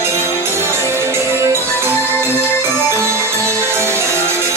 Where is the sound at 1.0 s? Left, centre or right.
Right.